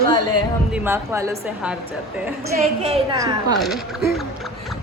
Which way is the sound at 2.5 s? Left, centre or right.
Right.